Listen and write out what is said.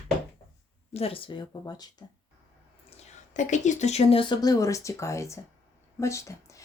Зараз ви його побачите. Таке тісто, що не особливо розтікається. Бачите?